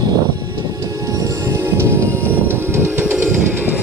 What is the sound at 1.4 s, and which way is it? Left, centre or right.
Music, right.